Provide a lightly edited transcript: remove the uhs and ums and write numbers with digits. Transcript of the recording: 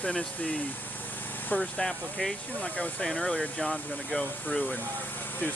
Finish the first application. Like I was saying earlier, John's going to go through and do